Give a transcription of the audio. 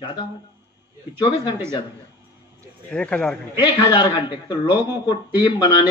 ज्यादा होगा कि 24 घंटे ज्यादा होगा? 1000 घंटे। 1000 घंटे। तो लोगों को टीम बनाने।